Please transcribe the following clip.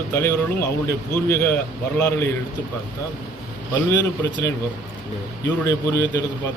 தலைவர்களும் அவருடைய பூர்வீக வரலாறுகளை எடுத்து பார்த்தால் பல்வேறு பிரச்சனைகள் வரும். இவருடைய பூர்வீகத்தை எடுத்து பார்த்தால்.